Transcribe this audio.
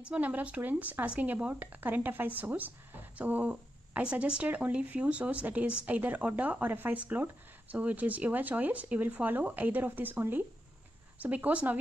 Maximum number of students asking about current affairs source. So I suggested only few source, that is either Adda or Affaires Cloud. So which is your choice. You will follow either of these only. So because now